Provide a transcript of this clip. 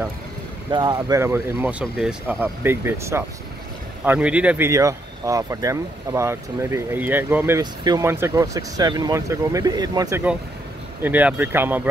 That are available in most of these big, big shops. And we did a video for them about maybe a year ago, maybe a few months ago, 6-7 months ago, maybe 8 months ago, in their Brikama.